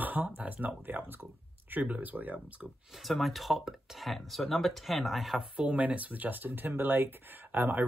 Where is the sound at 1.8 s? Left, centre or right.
Right.